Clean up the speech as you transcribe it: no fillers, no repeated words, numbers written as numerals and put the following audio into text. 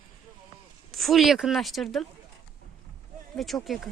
Full yakınlaştırdım. Ve çok yakın.